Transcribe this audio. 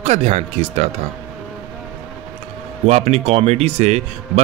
का ध्यान खींचता था। वह अपनी कॉमेडी से।